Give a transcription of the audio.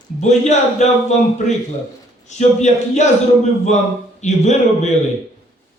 Бо я дав вам приклад, щоб як я зробив вам, і ви робили.